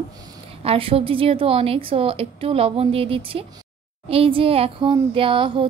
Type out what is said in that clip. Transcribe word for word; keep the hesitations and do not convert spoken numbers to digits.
আর সবজি যেহেতু অনেক, সো একটু লবণ দিয়ে দিচ্ছি। এই যে এখন দেওয়া হচ্ছে।